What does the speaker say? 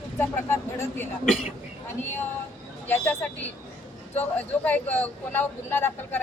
चा प्रकार घडत गेला आणि याच्यासाठी जो जो काही कोणावर गुन्हा दाखल करायचा.